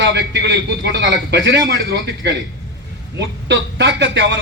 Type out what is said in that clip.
ವ್ಯಕ್ತಿಗಳು ಇಲ್ಲಿ ಕೂತ್ಕೊಂಡು ನಾಲ್ಕು ಭಜನೆ ಮಾಡಿದ್ರು ಅಂತ ಇಟ್ಕೊಳ್ಳಿ, ಮುಟ್ಟೋ ತಾಕತ್ತೆ ಅವನು.